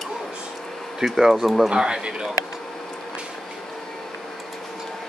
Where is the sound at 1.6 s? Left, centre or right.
Right.